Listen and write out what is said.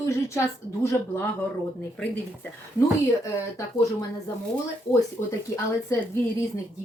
Той же час дуже благородний. Придивіться. Ну і також у мене замовили ось отакі, але це дві різних.